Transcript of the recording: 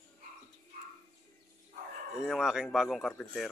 Yan yung aking bagong karpintero.